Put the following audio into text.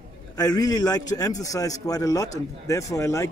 I really like to emphasize quite a lot, and therefore I like